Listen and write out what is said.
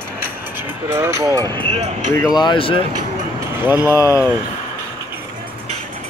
Keep it herbal. Legalize it. One love.